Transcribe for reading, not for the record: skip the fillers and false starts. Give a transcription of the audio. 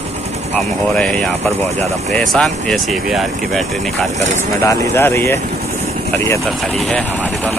हम हो रहे हैं यहाँ पर बहुत ज़्यादा परेशान। ये CBR की बैटरी निकाल कर उसमें डाली जा रही है और ये तो खड़ी है हमारी दोनों।